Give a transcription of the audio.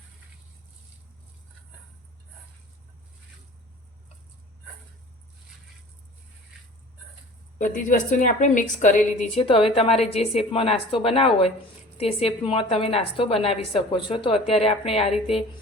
બધી જ વસ્તુને આપણે મિક્સ કરી લીધી છે. તો હવે તમારે જે શેપમાં નાસ્તો બનાવવો હોય તે શેપમાં તમે નાસ્તો બનાવી શકો છો. તો અત્યારે આપણે આ રીતે.